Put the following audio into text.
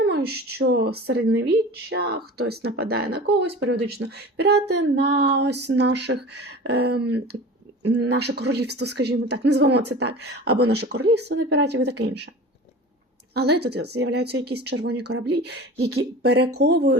Що середньовіччя, хтось нападає на когось, періодично пірати на ось наше королівство, скажімо так, назвемо це так, або наше королівство на піратів і таке інше. Але тут з'являються якісь червоні кораблі, які перековують.